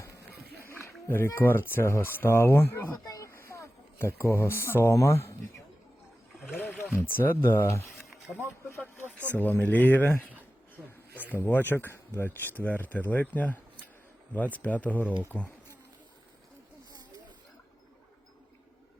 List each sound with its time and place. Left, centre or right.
0.7 s speech: left
3.1 s a sound: left
4.7 s speech: left
6.9 s speech: left
9.1 s speech: centre
11.3 s speech: left